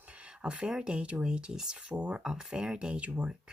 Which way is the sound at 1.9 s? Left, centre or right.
Right.